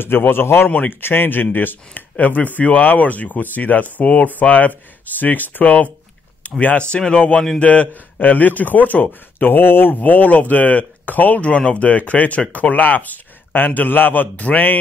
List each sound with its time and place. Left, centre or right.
0.0 s a man's voice: left
6.4 s a sound: left
6.9 s speech: centre
8.2 s speech: left